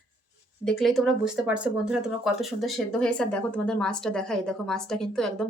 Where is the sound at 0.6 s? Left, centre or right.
Centre.